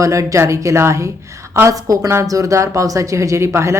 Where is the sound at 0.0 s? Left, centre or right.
Right.